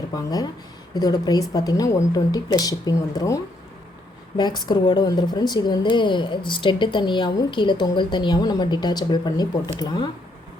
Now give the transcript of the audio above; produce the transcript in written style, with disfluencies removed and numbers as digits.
இருப்பாங்க. இதோட ப்ரைஸ் பார்த்திங்கன்னா 120 ப்ளஸ் ஷிப்பிங் வந்துடும். பேக் ஸ்க்ரூவோடு வந்துடும் ஃப்ரெண்ட்ஸ். இது வந்து ஸ்டெட்டு தனியாகவும் கீழே தொங்கல் தனியாகவும் நம்ம டிட்டாச்சபிள் பண்ணி போட்டுக்கலாம்.